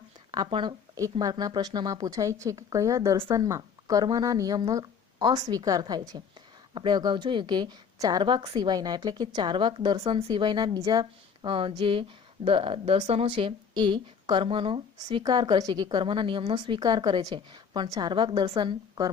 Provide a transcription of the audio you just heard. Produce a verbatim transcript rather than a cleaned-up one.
આ પણ એક માર્કના પ્રશ્નમાં પૂછાય છે કે કયા દર્શનમાં કર્મના નિયમનો અસ્વીકાર થાય છે? આપણે અગાઉ જોયું કે ચાર્વાક સિવાયના, એટલે કે ચાર્વાક દર્શન સિવાયના બીજા જે દર્શનો છે એ કર્મનો સ્વીકાર કરે છે કે કર્મના નિયમનો સ્વીકાર કરે છે, પણ ચાર્વાક દર્શન કર્મ.